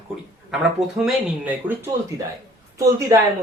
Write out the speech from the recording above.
করি। আমরা প্রথমে নির্ণয় করি চলতি দায়। চলতি দায়ের।